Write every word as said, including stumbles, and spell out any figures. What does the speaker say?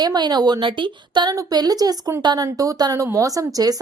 ఏమైన ఓ నటి తనను పెళ్లి చేసుకుంటానంటూ తనను మోసం చేశాడు.